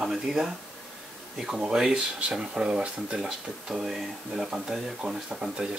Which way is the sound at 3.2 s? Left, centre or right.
Centre.